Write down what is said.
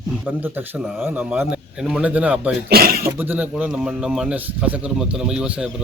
ಬಂದ ತಕ್ಷಣ ನಮ್ಮ ಮಾರನೇ ಮೊನ್ನೆ ದಿನ ಹಬ್ಬ ಇತ್ತು. ಹಬ್ಬದ ದಿನ ಕೂಡ ನಮ್ಮ ನಮ್ಮ ಮಾನ್ಯ ಶಾಸಕರು ಮತ್ತು ನಮ್ಮ ಯುವ ಸಾಹೇಬರು.